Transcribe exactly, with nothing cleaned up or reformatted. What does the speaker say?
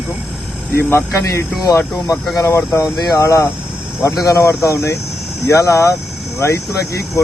ఈ మక్కని ఇటు అటు మక్క కనబడతా ఉంది, ఆడ వడ్లు కనబడతా ఉన్నాయి. ఇలా రైతులకి.